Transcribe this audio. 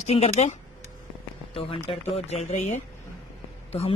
Testing करते हैं। तो हंटर तो जल रही है, तो हम।